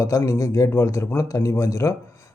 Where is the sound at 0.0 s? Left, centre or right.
Left.